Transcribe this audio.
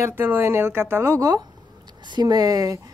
En el catálogo, si me